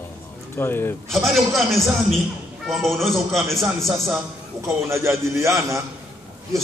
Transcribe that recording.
Habari ya kukaa mezani kwamba unaweza kukaa mezani sasa ukawa unajadiliana, hiyo.